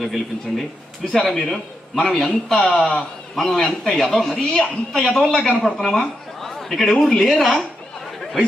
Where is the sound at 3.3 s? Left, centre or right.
Centre.